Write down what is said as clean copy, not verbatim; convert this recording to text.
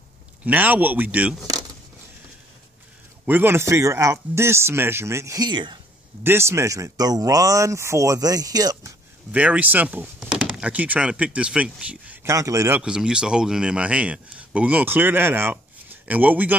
Now what we do, we're going to figure out this measurement here. This measurement, the run for the hip. Very simple. I keep trying to pick this calculator up because I'm used to holding it in my hand. But we're going to clear that out. And what we're going